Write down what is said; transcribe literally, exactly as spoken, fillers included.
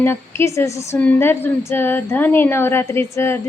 नक्कीच असं सुंदर तुमचं धन आहे नवरात्रीचं.